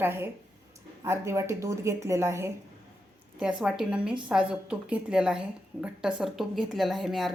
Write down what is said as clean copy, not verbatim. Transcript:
आहे. अर्धी वाटी दूध घेतलेलं आहे. त्याच वाटीनं मी साजूक तूप घेतलेलं आहे. घट्टसर तूप घेतलेलं आहे मी.